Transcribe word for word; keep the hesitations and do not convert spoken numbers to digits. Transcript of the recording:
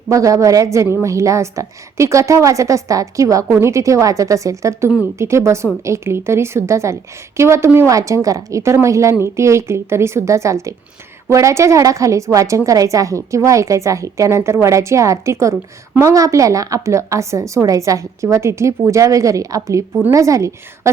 बघा, बऱ्याच जणी महिला असतात, ती कथा वाचत असतात किंवा कोणी तिथे वाचत असेल तर तुम्ही तिथे बसून ऐकली तरी सुद्धा चालेल किंवा तुम्ही वाचन करा, इतर महिलांनी ती ऐकली तरी सुद्धा चालते. वडाच्या झाडाखालीच वाचन करायचं आहे किंवा ऐकायचं आहे. त्यानंतर वडाची आरती करून मग आपल्याला आपलं आसन सोडायचं आहे किंवा तिथली पूजा वगैरे आपली पूर्ण झाली.